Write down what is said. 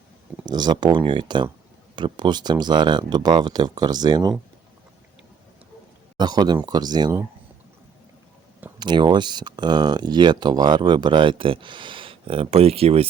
Заповнюєте. Припустимо, зараз додати в корзину. Заходимо в корзину. І ось є товар, вибирайте, по якій ви.